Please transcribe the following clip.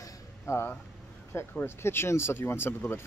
Cat Cora's Kitchen, so if you want something a little bit